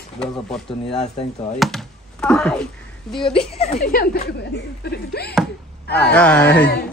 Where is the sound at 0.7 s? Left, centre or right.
Centre.